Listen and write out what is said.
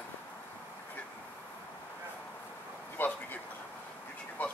You kidding? You must be getting. You must.